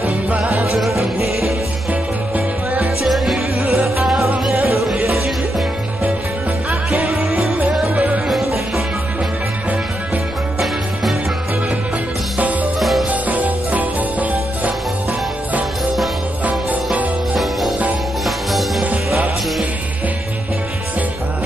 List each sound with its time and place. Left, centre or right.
0.7 s music: centre
1.9 s music: right
3.0 s music: centre
6.7 s music: centre
7.2 s music: centre
12.7 s music: centre
13.1 s music: right
16.4 s music: right
17.4 s music: centre